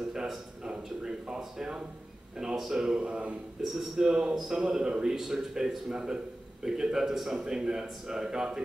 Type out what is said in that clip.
Test to bring costs down. And also, this is still somewhat of a research-based method, but get that to something that's got the